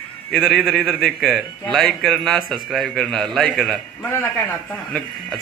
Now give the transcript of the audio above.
इधर, इधर, इधर देख के लाइक करना, सब्सक्राइब करना, लाइक करना। मन्ने ना कहना आता।